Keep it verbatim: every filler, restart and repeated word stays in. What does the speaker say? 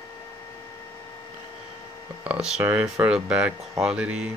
Uh, sorry for the bad quality.